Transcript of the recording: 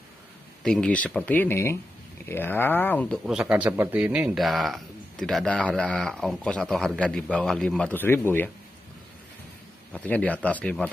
Tinggi seperti ini ya, untuk kerusakan seperti ini tidak ada ongkos atau harga di bawah 500.000 ya. Artinya di atas 500.